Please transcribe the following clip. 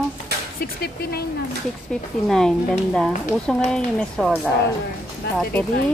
659 lang. 659. Ganda. Uso ngayon yung may solar. Solar. Battery.